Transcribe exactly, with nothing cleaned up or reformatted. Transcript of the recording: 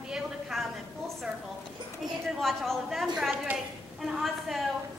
Be able to come in full circle and get to watch all of them graduate, and also